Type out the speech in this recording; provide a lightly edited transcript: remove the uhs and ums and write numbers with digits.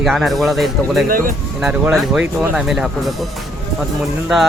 ಈಗ ಆನ ಅರಿಗಳದ ಇಲ್ಲಿ ತಗೊಲಾಗಿತ್ತು. ಇನ್ನು ಅರಿಗಳಲ್ಲಿ ಹೋಗಿ ತೊಗೊಂಡು ಆಮೇಲೆ ಹಾಕೋಬೇಕು. ಮತ್ತು ಮುಂದಿಂದ.